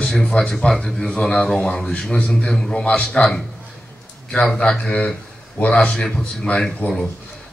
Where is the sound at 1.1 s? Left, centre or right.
Centre.